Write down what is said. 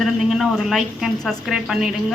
இருந்தீங்கன்னா ஒரு like and subscribe பண்ணிவிடுங்க.